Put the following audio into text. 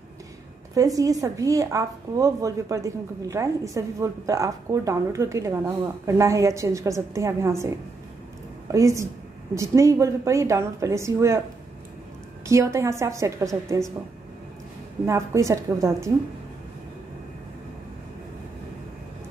Friends, ये सभी आपको वॉलपेपर देखने को मिल रहा है। ये सभी वॉलपेपर आपको डाउनलोड करके लगाना होगा, करना है या चेंज कर सकते हैं आप यहाँ से। और ये जितने ही वॉलपेपर ये डाउनलोड पहले से हुआ किया होता है, यहाँ से आप सेट कर सकते हैं इसको। मैं आपको ये सेट करके बताती हूँ।